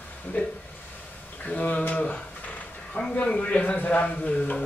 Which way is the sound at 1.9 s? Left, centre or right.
Left.